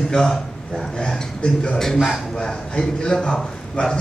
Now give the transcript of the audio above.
Tình cờ lên mạng và thấy được cái lớp học và.